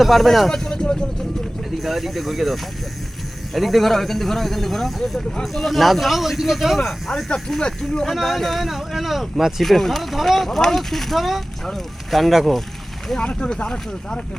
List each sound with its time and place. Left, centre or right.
0.0 s speech: centre
0.6 s speech: left
1.8 s speech: centre
7.3 s speech: centre
8.0 s speech: centre
13.1 s speech: left